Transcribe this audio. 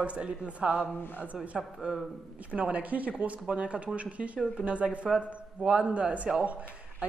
Erfolgserlebnis haben. Also ich bin auch in der Kirche groß geworden, in der katholischen Kirche, bin da sehr gefördert worden. Da ist ja auch